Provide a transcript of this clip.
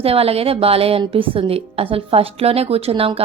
వాళ్ళకైతే బాలే అనిపిస్తుంది. అసలు ఫస్ట్లోనే కూర్చున్నాం.